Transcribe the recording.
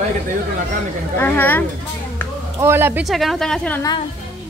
Que te ayude con la carne, que se Ajá. O las bichas que no están haciendo nada.